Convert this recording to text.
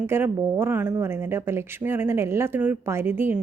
ബോറാണെന്ന് പറയുന്നുണ്ട്. അപ്പോൾ ലക്ഷ്മി പറയുന്നുണ്ട് എല്ലാത്തിനും ഒരു പരിധിയുണ്ട്.